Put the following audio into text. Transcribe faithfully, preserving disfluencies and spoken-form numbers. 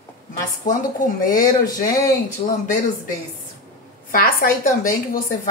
Mas quando comeram, gente, lamberam os beiços. Faça aí também que você vai.